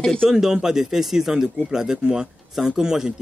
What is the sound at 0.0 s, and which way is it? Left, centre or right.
Speech, centre.